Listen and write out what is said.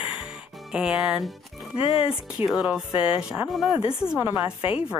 And this cute little fish, I don't know, this is one of my favorites.